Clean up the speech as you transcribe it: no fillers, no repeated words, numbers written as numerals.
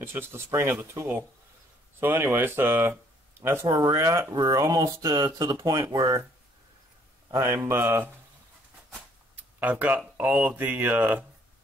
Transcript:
It's just the spring of the tool. So anyways, that's where we're at. We're almost to the point where I've got all of the